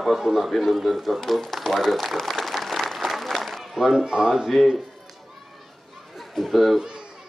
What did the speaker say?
पासून अभिनंदन करतो, स्वागत करतो. पण आज ही इथं.